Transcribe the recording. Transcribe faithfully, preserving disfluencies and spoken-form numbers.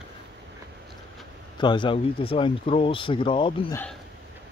Da ist auch wieder so ein großer Graben.